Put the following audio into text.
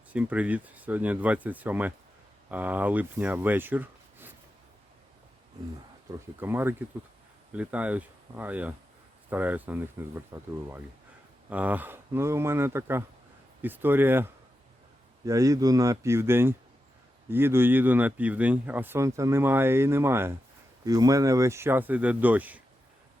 Всім привіт! Сьогодні 27 липня, вечір. Трохи комарики тут літають, а я стараюсь на них не звертати уваги. Ну і у мене така історія. Я їду на південь, їду, їду на південь, а сонця немає і немає. І у мене весь час іде дощ.